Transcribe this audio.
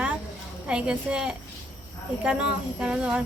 তাই গেছে এখানেও যাওয়ার।